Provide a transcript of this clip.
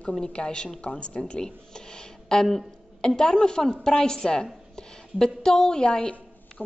Communication constantly. In terme van pryse, betaal jy, kom.